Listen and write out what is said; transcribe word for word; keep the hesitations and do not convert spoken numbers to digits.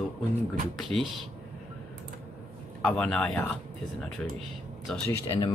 Unglücklich. Aber naja, wir sind natürlich. So, Schichtende.